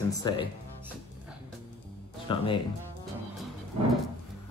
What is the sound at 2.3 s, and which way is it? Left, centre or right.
Speech, centre.